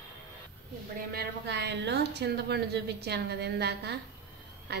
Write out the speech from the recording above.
ఇప్పుడు ఈ మిరపకాయల్లో చింతపండు చూపించాను కదా ఇందాక.